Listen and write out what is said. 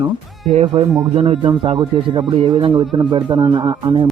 KFI మొక్కజొన్న విత్తనం సాగు చేసేటప్పుడు ఏ విధంగా విత్తనం పెడతానని అనే.